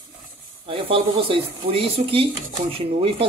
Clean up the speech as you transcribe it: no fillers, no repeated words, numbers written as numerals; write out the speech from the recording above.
Aí eu falo pra vocês, por isso que continue fazendo.